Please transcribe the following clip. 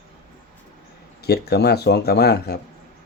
7กับมา2กับมาครับ